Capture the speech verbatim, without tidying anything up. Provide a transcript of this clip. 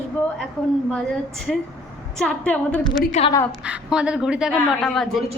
এখন বাজে হচ্ছে চারটে। আমাদের ঘড়ি খারাপ, আমাদের ঘড়িতে এখন নটা বাজে।